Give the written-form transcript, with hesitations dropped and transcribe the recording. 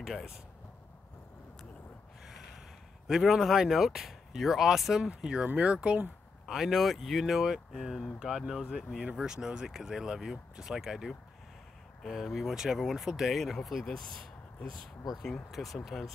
Guys. Leave it on the high note. You're awesome. You're a miracle. I know it, you know it, and God knows it, and the universe knows it because they love you just like I do. And we want you to have a wonderful day, and hopefully this is working because sometimes.